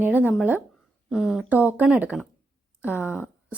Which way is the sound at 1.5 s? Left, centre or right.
Centre.